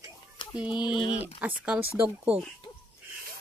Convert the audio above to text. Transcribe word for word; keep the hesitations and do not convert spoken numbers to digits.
Ni Askals dog ko.